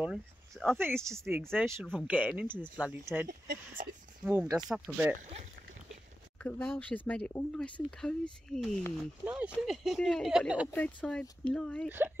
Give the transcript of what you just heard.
Honest. I think it's just the exertion from getting into this bloody tent. Warmed us up a bit. Look at Val, she's made it all nice and cosy. Nice, isn't it? Yeah, you've got a little bedside light.